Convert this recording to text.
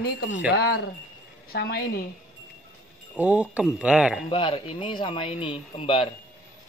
Ini kembar sama ini. Oh, kembar. Kembar ini sama ini kembar.